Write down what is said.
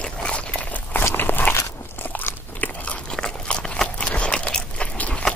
(no speech)